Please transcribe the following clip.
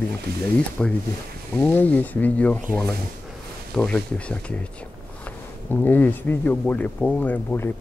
Для исповеди. У меня есть видео, вон они, тоже эти всякие эти. У меня есть видео более полное, более.